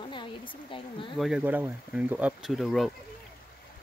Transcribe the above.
Nào vậy, đi xuống đây luôn hả? Go đâu rồi? And go up to the road.